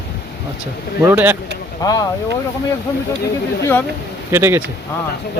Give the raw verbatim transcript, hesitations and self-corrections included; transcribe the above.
আচ্ছা, মোটামুটি এক হ্যাঁ, ওই রকমই একশো মিটার থেকে বেশি হবে। কেটে গেছে। হ্যাঁ।